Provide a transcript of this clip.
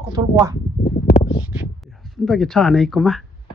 돌고 와. 순덕이 차 안에 있구만.